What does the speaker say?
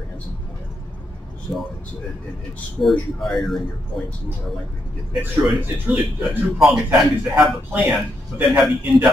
Comprehensive plan. So it scores you higher in your points and more likely to get the grant. It's true, and it's really a two-pronged attack, is to have the plan, but then have the in-depth.